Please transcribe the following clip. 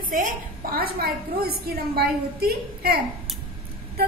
से 5 माइक्रो इसकी लंबाई होती है।